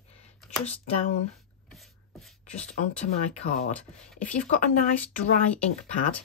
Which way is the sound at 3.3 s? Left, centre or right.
Left.